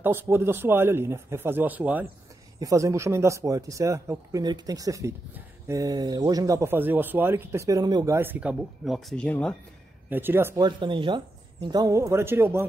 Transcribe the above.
Os podres do assoalho ali, né? Refazer o assoalho e fazer o embuchamento das portas. Isso é o primeiro que tem que ser feito. Hoje não dá para fazer o assoalho, que tô esperando meu gás que acabou, meu oxigênio lá. Tirei as portas também já. Então agora tirei o banco.